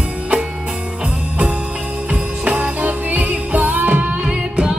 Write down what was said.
Tryna be bye.